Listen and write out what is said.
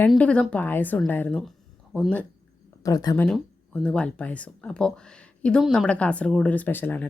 രണ്ട് വിധം പായസം ഉണ്ടായിരുന്നു. ഒന്ന് പ്രഥമനും ഒന്ന് പാൽപ്പായസവും. അപ്പോൾ ഇതും നമ്മുടെ കാസർഗോഡ് ഒരു സ്പെഷ്യലാണ്.